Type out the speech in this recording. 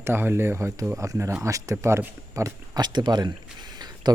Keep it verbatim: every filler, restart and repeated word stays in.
তাহলে হয়তো আপনারা আসতে পার আসতে পারেন। তবে।